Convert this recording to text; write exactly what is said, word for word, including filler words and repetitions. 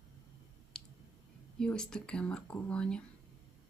І ось таке маркування.